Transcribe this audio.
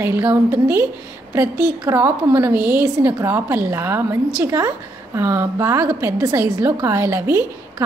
స్టైల్గా ఉంటుంది. ప్రతి క్రాప్ మనం వేసిన క్రాప్ అల్లా మంచిగా బాగా పెద్ద సైజులో కాయలు అవి.